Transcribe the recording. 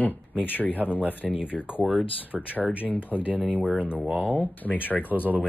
Make sure you haven't left any of your cords for charging plugged in anywhere in the wall. I make sure I close all the windows.